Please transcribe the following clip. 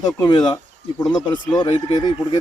తక్కువ మీద ఇప్పుడున్న పరిస్థితిలో రైతుకైతే ఇప్పటికైతే.